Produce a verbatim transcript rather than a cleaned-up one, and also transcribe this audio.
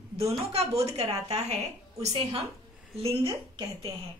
दोनों का बोध कराता है उसे हम लिंग कहते हैं।